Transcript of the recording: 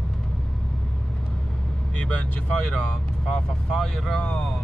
I będzie fajran, fajran.